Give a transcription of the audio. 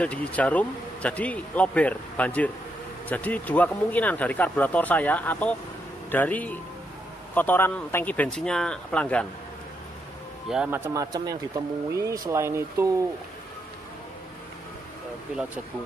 Di jarum jadi lober, banjir. Jadi dua kemungkinan, dari karburator saya atau dari kotoran tangki bensinnya pelanggan. Ya macam-macam yang ditemui. Selain itu pilot jet.